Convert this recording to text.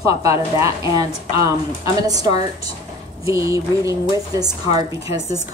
Plop out of that, and I'm going to start the reading with this card because this